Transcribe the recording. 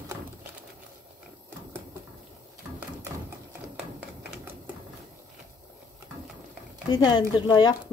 Blenderla.